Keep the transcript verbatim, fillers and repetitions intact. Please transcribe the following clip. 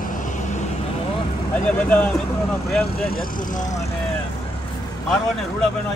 આજે બધા મિત્રોનો પ્રેમ છે જેતપુરનો અને મારો અને રૂડાભાઈનો.